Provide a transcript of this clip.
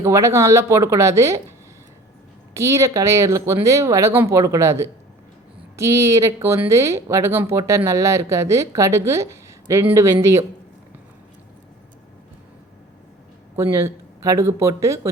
வடகம்லாம் போடக்கூடாது. கீரை கடையிறதுக்கு வந்து வடகம் போடக்கூடாது. கீரைக்கு வந்து வடகம் போட்டால் நல்லா இருக்காது. கடுகு 2 வெந்தயம் கொஞ்சம் கடுகு போட்டு.